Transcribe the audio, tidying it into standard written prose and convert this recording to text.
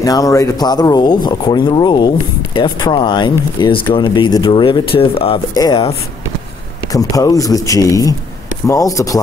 Now I'm ready to apply the rule. According to the rule, f prime is going to be the derivative of f composed with g multiplied.